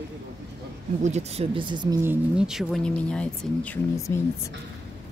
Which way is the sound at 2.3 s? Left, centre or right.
Centre.